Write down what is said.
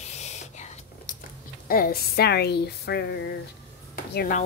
Sorry for, you know.